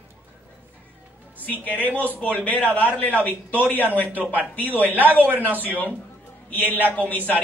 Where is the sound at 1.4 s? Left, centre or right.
Left.